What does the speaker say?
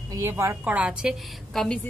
ইয়ে ওয়ার্ক করা আছে। কামিজ।